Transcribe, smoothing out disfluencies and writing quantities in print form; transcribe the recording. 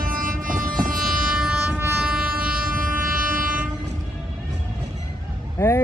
Hey.